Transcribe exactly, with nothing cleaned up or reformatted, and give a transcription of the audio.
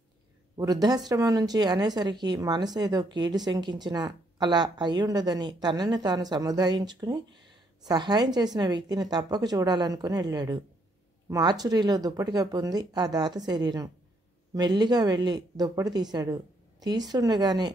వృద్ధాశ్రమం నుంచి అనేసరికి మనసేదో కీడు శంకించినా అలా అయ్యుండదని తనని తాను సముదాయించుకుని సహాయం చేసిన వ్యక్తిని తప్పక చూడాలనుకుని వెళ్ళాడు. మార్చురీలో దుప్పటి కప్పుంది ఆ దాత శరీరం. మెల్లిగా వెళ్ళి దుప్పటి తీశాడు. తీస్తుండగానే.